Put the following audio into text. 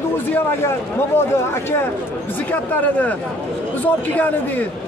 O'zi ham agar mabodo aka bizni kattar edi, biz olib kelgan edik.